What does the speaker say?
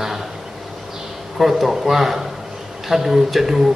ก็ตอบว่า ถ้าดูจะดู